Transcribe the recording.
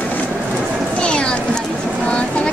1000円お預かりします。